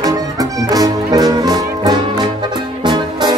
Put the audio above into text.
(no speech)